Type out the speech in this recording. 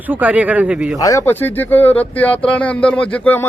શું કાર્યક્રમ છે બીજો? આયા પછી જે કોઈ રથયાત્રાની અંદરમાં જે કોઈ અમારા